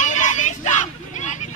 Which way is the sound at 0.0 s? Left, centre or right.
Left.